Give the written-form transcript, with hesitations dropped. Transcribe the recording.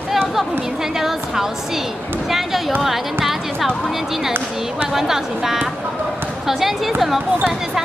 这栋作品名称叫做潮汐，现在就由我来跟大家介绍空间机能及外观造型吧。首先，清水模部分是参。